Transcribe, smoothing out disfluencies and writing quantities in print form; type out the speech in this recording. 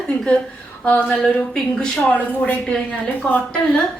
നിങ്ങൾക്ക് നല്ലൊരു പിങ്ക് ഷോളും കൂടെ ഇട്ട് കഴിഞ്ഞാൽ കോട്ടണിൽ.